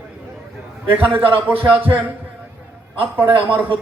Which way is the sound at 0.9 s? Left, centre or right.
Right.